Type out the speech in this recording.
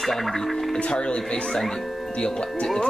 Entirely based on the